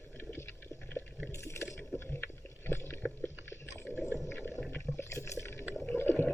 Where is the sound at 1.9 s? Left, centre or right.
Left.